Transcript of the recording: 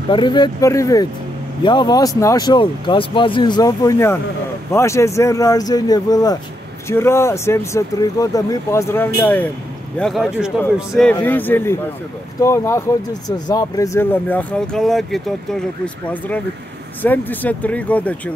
Привет, привет! Я вас нашел, господин Зопунян. Ваше день рождения было вчера, 73 года, мы поздравляем. Я хочу, чтобы все видели, кто находится за пределами Ахалкалаки, тот тоже пусть поздравит. 73 года человек.